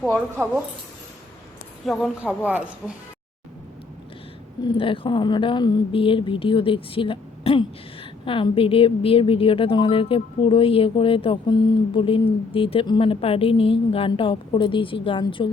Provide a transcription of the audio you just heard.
পর খাবো, যখন খাবো আসবো। দেখো আমরা বিয়ের ভিডিও দেখছিলাম। হ্যাঁ, বিয়ের ভিডিওটা তোমাদেরকে পুরো ইয়ে করে তখন বলি দিতে মানে পারিনি, গানটা অফ করে দিয়েছি, গান চল।